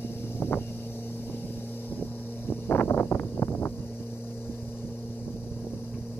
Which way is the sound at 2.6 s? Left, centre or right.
Left.